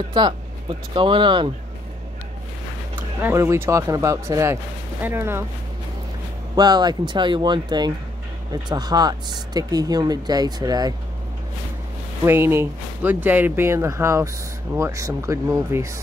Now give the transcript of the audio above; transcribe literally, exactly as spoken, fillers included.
What's up? What's going on? What are we talking about today? I don't know. Well, I can tell you one thing. It's a hot, sticky, humid day today. Rainy. Good day to be in the house and watch some good movies.